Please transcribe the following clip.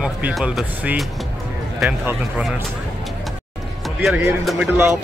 Of people, the sea, 10,000 runners. So we are here in the middle of